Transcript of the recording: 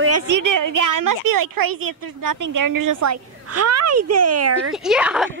Yes, you do. Yeah, it must be crazy if there's nothing there and you're just like, hi there. Yeah.